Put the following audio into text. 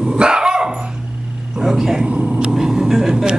Okay.